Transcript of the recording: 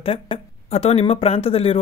ಅಥವಾ ನಿಮ್ಮ ಪ್ರಾಂತದಲ್ಲಿರುವ.